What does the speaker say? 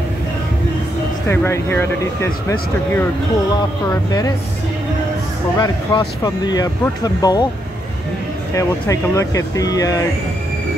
Stay right here underneath this mister here and cool off for a minute. We're right across from the Brooklyn Bowl, and we'll take a look at the